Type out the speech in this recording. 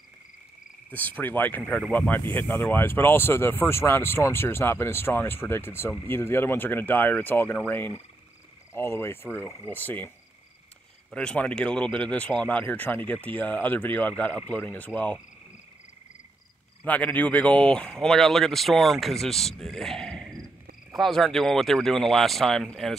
This is pretty light compared to what might be hitting otherwise, but also the first round of storms here has not been as strong as predicted, so either the other ones are going to die or it's all going to rain all the way through. We'll see. But I just wanted to get a little bit of this while I'm out here trying to get the other video I've got uploading as well. I'm not going to do a big old, oh my God, look at the storm, because the clouds aren't doing what they were doing the last time, and it's